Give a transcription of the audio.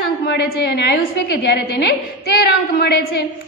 અંક મળે છે અને આયુષ ફેંકે ત્યારે તેને 13 અંક મળે છે.